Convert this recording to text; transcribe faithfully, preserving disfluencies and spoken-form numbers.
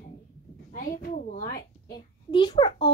I have a lot. These were all.